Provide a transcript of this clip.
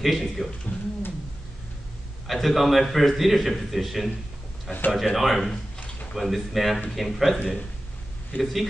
Skills. I took on my first leadership position at Serjeant Arms when this man became president because he